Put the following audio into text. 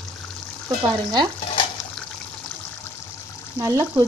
இப்போ பாருங்க, நல்லா